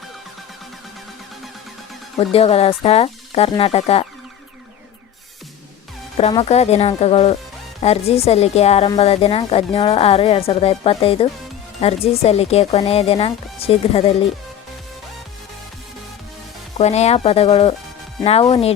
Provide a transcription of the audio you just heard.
ಉದ್ಯೋಗದ ಸ್ಥಳ ಕರ್ನಾಟಕ. ಪ್ರಮುಖ ದಿನಾಂಕಗಳು: ಅರ್ಜಿ ಸಲ್ಲಿಕೆ ಆರಂಭದ ದಿನಾಂಕ 17-6-2025. ಅರ್ಜಿ ಸಲ್ಲಿಕೆ ಕೊನೆಯ ದಿನಾಂಕ ಶೀಘ್ರದಲ್ಲಿ. ಕೊನೆಯ ಪದಗಳು: ನಾವು.